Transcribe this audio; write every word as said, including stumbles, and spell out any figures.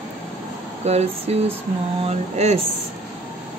Cursive small s.